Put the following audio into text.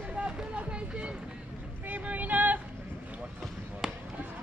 Good location. Free Marina.